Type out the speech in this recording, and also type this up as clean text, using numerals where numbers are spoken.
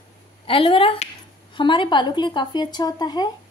Aloe vera हमारे बालों के लिए काफ़ी अच्छा होता है।